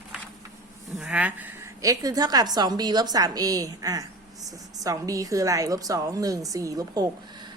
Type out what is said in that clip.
นะคะ x คือเท่ากับ 2b ลบ 3a อ่ะ 2b คืออะไรลบ2 1 4ลบ6